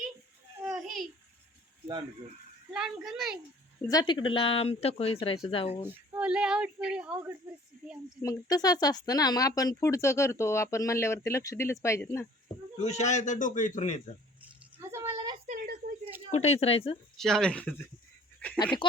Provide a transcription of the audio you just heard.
हे. लांडगं. लांडगं नाही. जा तिकडं लांब तको विसरायचं जाऊन. हो, लय अवघड परिस्थिती आहे आमची. मग तसंच असतं ना, मग आपण पुढचं करतो आपण म्हणल्यावरती लक्ष दिलंच पाहिजेत ना. तू शाळेत डोकं इथून यायचं. असं मला रस्त्याने डोकं विचारायचं. कुठं विचारायचं? शाळेत. आता.